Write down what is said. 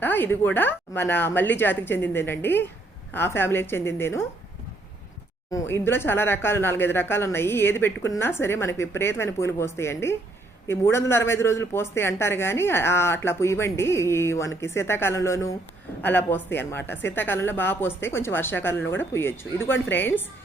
ఇది కూడా మన మల్లి జాతికి చెందిందేనండి, ఆ ఫ్యామిలీకి చెందిందేను. ఇందులో చాలా రకాలు, 4-5 రకాలు ఉన్నాయి. ఏది పెట్టుకున్నా సరే మనకి విపరీతమైన పూలు పోస్తాయండి. ఈ 365 రోజులు పోస్తాయి అంటారు కానీ అట్లా పుయ్యవండి. ఈ మనకి శీతాకాలంలోనూ అలా పోస్తాయి అన్నమాట. శీతాకాలంలో బాగా పోస్తాయి, కొంచెం వర్షాకాలంలో కూడా పూయొచ్చు. ఇదిగోండి ఫ్రెండ్స్.